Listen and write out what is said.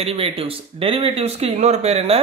Derivatives. டெரிவேட்டிவ்ஸ்க்கு இன்னொரு பேர் என்ன?